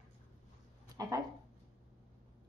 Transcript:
High five.